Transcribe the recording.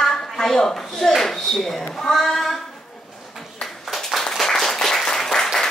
还有碎雪花。